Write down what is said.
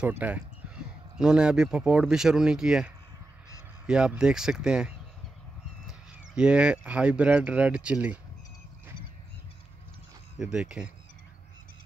छोटा है, उन्होंने अभी फफोड़ भी शुरू नहीं किया है। ये आप देख सकते हैं, ये hybrid red chilli, ये देखें।